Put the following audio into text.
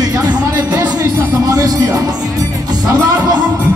यानी हमारे देश में इसका समावेश किया। सरदार को हम।